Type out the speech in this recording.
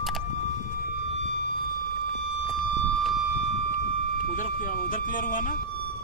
उधर क्लियर हुआ ना?